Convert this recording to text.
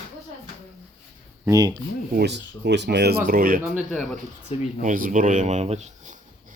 Ні, ось моя зброя. Нам не треба тут цивільного. Ось зброя моя, бачите?